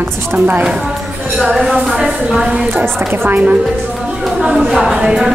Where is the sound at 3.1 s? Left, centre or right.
Right.